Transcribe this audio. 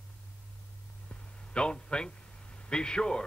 Don't think, be sure.